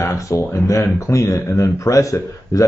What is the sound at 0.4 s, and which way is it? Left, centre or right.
Speech, left.